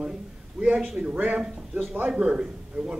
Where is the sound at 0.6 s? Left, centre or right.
Right.